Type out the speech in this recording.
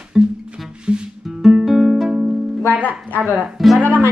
Guarda, allora, guarda la.